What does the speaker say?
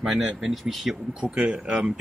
Ich meine, wenn ich mich hier umgucke,